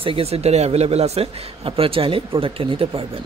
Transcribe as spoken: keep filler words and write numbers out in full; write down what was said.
Second সেন্টারে available আছে, আপনারা চাইলে প্রোডাক্টটা নিতে পারবেন।